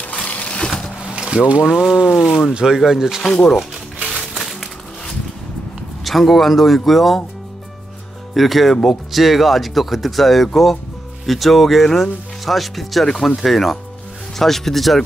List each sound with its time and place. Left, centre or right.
0.0 s a sound: left
1.0 s a sound: right
1.6 s speech: centre
4.0 s crushing: centre
4.4 s crushing: centre
6.0 s speech: centre
8.4 s speech: centre
13.0 s speech: centre
13.4 s speech: centre